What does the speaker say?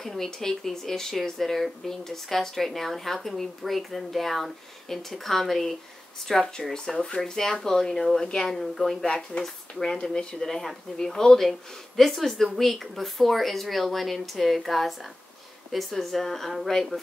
Can we take these issues that are being discussed right now and how can we break them down into comedy structures? So, for example, again, going back to this random issue that I happen to be holding, this was the week before Israel went into Gaza. This was right before.